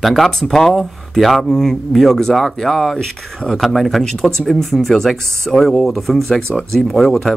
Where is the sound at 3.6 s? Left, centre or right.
Centre.